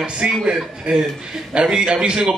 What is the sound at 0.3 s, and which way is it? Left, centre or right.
A man's voice, centre.